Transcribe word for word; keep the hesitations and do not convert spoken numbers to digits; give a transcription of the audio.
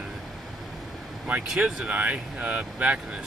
My kids and I, uh, back in the